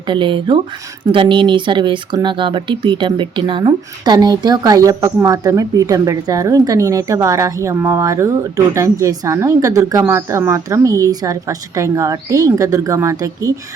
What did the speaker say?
పెట్టలేరు. ఇంకా నేను ఈసారి వేసుకున్నా కాబట్టి పీఠం పెట్టినాను. తనైతే ఒక అయ్యప్పకు మాత్రమే పీఠం పెడతారు. ఇంకా నేనైతే వారాహి అమ్మవారు 2 టైమ్స్ చేశాను. ఇంకా దుర్గామాత మాత్రం ఈసారి ఫస్ట్ టైం కాబట్టి ఇంకా దుర్గామాతకి